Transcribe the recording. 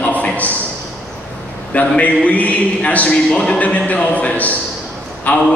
Office. That may we, as we voted them into office, our